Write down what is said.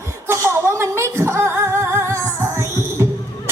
ก็บอกว่ามันไม่เคย